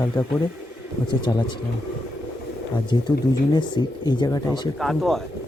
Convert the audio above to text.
হালকা করে হচ্ছে চালাচ্ছিলাম। আর যেহেতু দুজনের সিট, এই জায়গাটা এসে একটু।